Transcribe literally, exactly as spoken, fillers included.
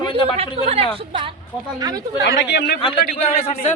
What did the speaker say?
না, বাটপারি করেন না। কথা লিমিট করে। আমরা কি এমনি আপনি কি কারণে ছাড়ছেন?